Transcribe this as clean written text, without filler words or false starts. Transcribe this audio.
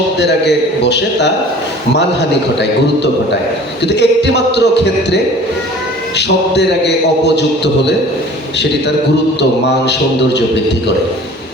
শব্দের আগে বসে তা মানহানি ঘটায়, গুরুত্ব ঘটায়। কিন্তু একটিমাত্র ক্ষেত্রে শব্দের আগে অপযুক্ত হলে সেটি তার গুরুত্ব, মান, সৌন্দর্য বৃদ্ধি করে।